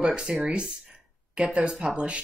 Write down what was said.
Book series, get those published.